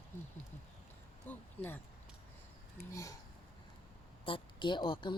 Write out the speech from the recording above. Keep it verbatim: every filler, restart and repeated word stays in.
โอ้หนัก ตัดแกะออก